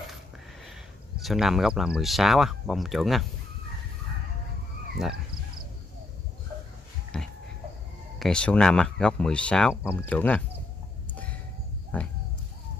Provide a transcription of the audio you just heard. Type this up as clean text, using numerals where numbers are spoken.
Số 5 gốc là 16 á, bông chuẩn á. Đây. Đây. Cây số 5 á, gốc 16, bông chuẩn á. Đây.